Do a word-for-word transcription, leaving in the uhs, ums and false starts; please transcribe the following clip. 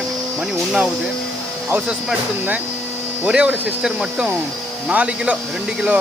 மணி ஒன்றாவது. அவசரமாக எடுத்திருந்தேன். ஒரே ஒரு சிஸ்டர் மட்டும் நாலு கிலோ, ரெண்டு கிலோ.